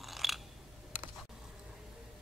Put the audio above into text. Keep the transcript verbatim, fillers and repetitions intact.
(no speech)